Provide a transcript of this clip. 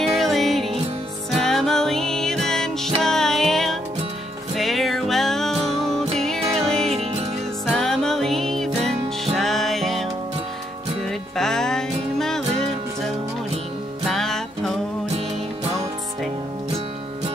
Dear ladies, I'm a leaving Cheyenne. Farewell, dear ladies, I'm a leaving Cheyenne. Goodbye, my little Donny, my pony won't stand.